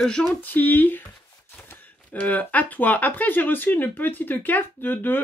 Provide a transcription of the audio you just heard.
Gentil à toi. Après, j'ai reçu une petite carte de